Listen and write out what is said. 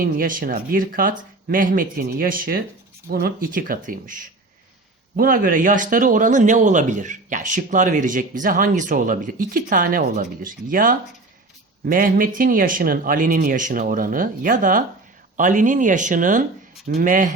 Yaşına bir kat, Mehmet'in yaşı bunun iki katıymış. Buna göre yaşları oranı ne olabilir? Yani şıklar verecek bize, hangisi olabilir? İki tane olabilir. Ya Mehmet'in yaşının Ali'nin yaşına oranı ya da Ali'nin yaşının